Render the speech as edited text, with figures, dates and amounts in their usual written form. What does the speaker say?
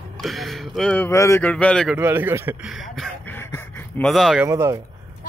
Very good, very good, very good. मज़ा आ गया, मज़ा आ गया।